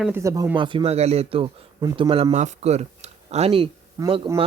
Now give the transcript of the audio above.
तिचा भाऊ माफी मागायला येतो, म्हणून तुम्हाला माफ कर. आणि मग.